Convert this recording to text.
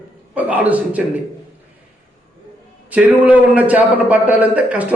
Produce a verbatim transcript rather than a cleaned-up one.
బాగా ఆలోచించండి. చెరువులో ఉన్న చేపలు పట్టాలంటే కష్టం.